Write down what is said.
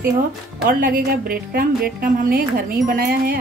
हो। और लगेगा bread crumb. Bread crumb हमने घर में ही बनाया है।